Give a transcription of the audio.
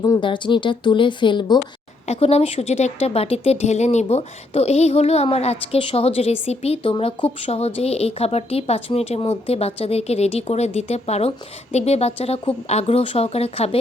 এবং দারচিনিটা তুলে ফেলবো। এখন আমি সুজিটা একটা বাটিতে ঢেলে নিব। তো এই হলো আমার আজকের সহজ রেসিপি। তোমরা খুব সহজেই এই খাবারটি 5 মিনিটের মধ্যে বাচ্চাদেরকে রেডি করে দিতে পারো। দেখবে বাচ্চারা খুব আগ্রহ সহকারে খাবে।